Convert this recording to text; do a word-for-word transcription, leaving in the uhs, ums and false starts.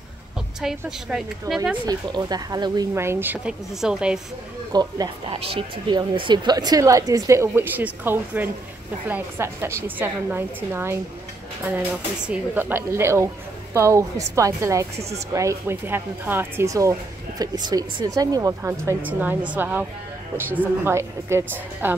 October stroke November. You've got all the Halloween range. I think this is all they've got left actually, to be honest. We've got two like these little witches cauldron with legs. That's actually seven ninety-nine. And then obviously we've got like the little bowl with spider legs. This is great if you're having parties or you put your sweets. So it's only one pound twenty-nine as well, which is a quite a good um,